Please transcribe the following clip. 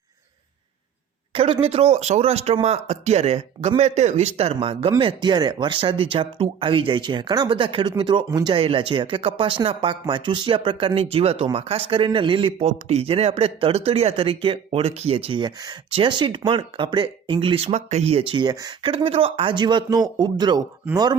ખેડૂત મિત્રો, સૌરાષ્ટ્રમાં અત્યારે ગમે તે વિસ્તારમાં ગમે ત્યારે વરસાદી ઝાપટું આવી જાય છે. ઘણા બધા ખેડૂત મિત્રો મૂંઝાયેલા છે કે કપાસના પાકમાં ચૂસિયા પ્રકારની જીવાતોમાં ખાસ કરીને લીલી પોપટી, જેને આપણે તડતડિયા તરીકે ઓળખીએ છીએ, જેસિડ પણ આપણે ઇંગ્લિશમાં કહીએ છીએ. ખેડૂત મિત્રો, આ જીવાતનો ઉપદ્રવ નોર્મલ.